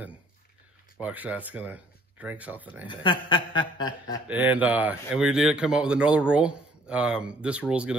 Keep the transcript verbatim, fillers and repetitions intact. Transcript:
And Buckshot's gonna drink something, I think. And uh, and we did come up with another rule. Um, this rule is gonna